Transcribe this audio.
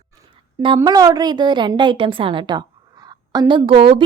നമ്മൾ ഓർഡർ ചെയ്തത് രണ്ട് ഐറ്റംസ് ആണ് കേട്ടോ. ഒന്ന് ഗോബി.